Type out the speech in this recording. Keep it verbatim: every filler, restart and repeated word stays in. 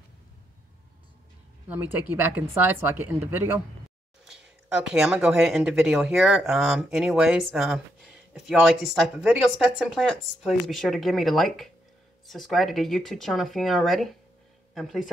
Let me take you back inside so I can end the video. Okay, I'm gonna go ahead and end the video here. Um, anyways, um, if y'all like these type of videos, pets and plants, please be sure to give me the like, subscribe to the YouTube channel if you ain't already, and please